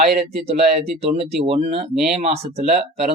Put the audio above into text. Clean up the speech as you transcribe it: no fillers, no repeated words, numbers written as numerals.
1991 மே மாசத்துல.